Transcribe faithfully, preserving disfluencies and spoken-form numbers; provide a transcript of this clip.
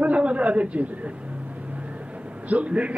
Other children. So.